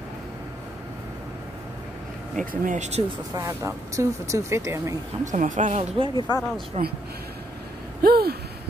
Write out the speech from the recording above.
Mix and match 2 for $5, 2 for $2.50. I mean, I'm talking about $5. Where I get $5 from?